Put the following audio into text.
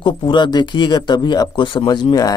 को पूरा देखिएगा तभी आपको समझ में आएगा।